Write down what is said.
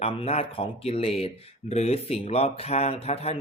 อำนาจของกิเลสหรือสิ่งรอบข้างถ้าท่าน